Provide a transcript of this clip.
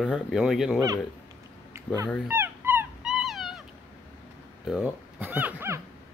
Hurry up. You're only getting a little bit. But hurry up. Yep.